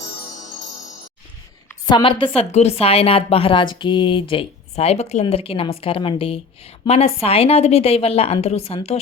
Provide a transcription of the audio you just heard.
సమర్థ సద్గురు సాయినాథ్ మహారాజ్కి జై. సాయి భక్తులందరికీ నమస్కారం అండి. మన సాయినాథుని దయ వల్ల అందరూ.